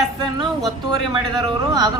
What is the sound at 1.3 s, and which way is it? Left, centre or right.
Speech, centre.